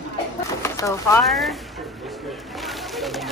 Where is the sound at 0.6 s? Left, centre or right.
Centre.